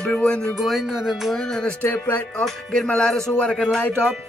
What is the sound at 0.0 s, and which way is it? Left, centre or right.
Speech, left.